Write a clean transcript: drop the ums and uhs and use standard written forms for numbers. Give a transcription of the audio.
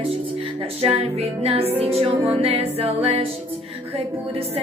На жаль, від нас нічого не залежить. Хай буде все.